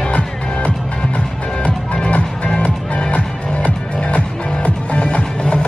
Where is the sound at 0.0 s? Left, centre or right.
Left.